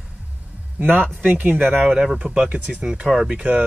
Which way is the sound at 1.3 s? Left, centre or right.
Right.